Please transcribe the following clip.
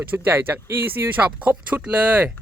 ชุดใหญ่จาก ECU Shop ครบชุดเลย